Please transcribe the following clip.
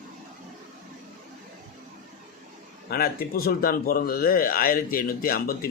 ஆனால் திப்பு சுல்தான் பிறந்தது 1853.